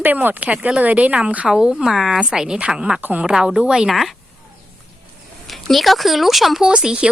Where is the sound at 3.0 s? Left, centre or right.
Right.